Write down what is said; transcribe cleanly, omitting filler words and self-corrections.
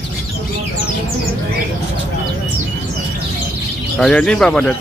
Kayak ini berapa, Det?